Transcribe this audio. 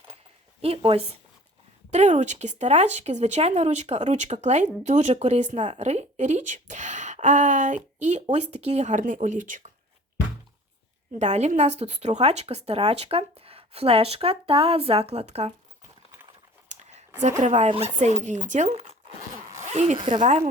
І ось три ручки стирачки, звичайна ручка, ручка клей, дуже корисна річ. І ось такий гарний олівчик. Далі в нас тут стругачка, стирачка, флешка та закладка. Закриваємо цей відділ і відкриваємо.